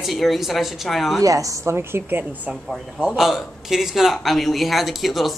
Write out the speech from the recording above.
Earrings that I should try on? Yes, let me keep getting some for you. Hold on. Oh, Kitty's gonna, I mean, we have the cute little